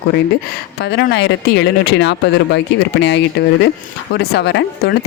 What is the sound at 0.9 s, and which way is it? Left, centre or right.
Speech, left.